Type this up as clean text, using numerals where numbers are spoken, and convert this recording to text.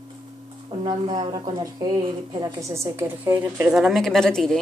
Pues no anda ahora con el gel, espera que se seque el gel. Perdóname que me retire.